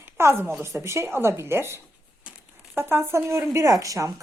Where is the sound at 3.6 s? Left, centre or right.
Right.